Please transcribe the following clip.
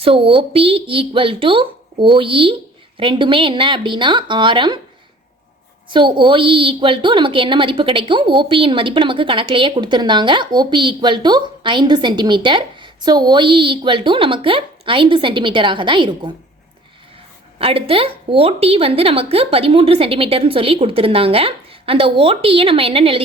So OP equal to OE ரெண்டுமே என்ன அப்படின்னா ஆரம். So OE equal to நமக்கு என்ன மதிப்பு கிடைக்கும்? ஓபியின் மதிப்பு நமக்கு கணக்கிலேயே கொடுத்துருந்தாங்க. OP equal to 5 centimetre. So OE equal to நமக்கு 5 சென்டிமீட்டராக தான் இருக்கும். அடுத்து ஓடி வந்து நமக்கு 13 சென்டிமீட்டர்னு சொல்லி கொடுத்துருந்தாங்க. அந்த ஓடியை நம்ம என்ன எழுதி